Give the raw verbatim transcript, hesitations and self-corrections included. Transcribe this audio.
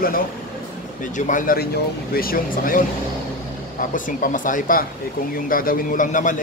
Ano? Medyo mahal na rin yung tuition sa ngayon. Tapos yung pamasahe pa. Eh kung yung gagawin mo lang naman.